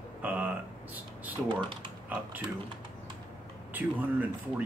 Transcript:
Store up to 240.